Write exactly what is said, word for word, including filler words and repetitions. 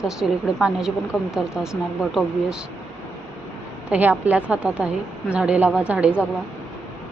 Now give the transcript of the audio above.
असतील, इकडे पाण्याची पण कमतरता असणार, बट ऑब्वियस. तर हे आपल्याच हातात आहे. झाडे लावा, झाडे जगवा.